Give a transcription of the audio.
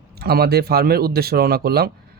আমাদের ফার্মের উদ্দেশ্যে রওনা করলাম।